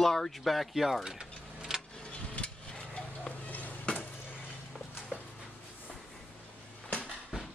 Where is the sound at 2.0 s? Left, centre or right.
Left.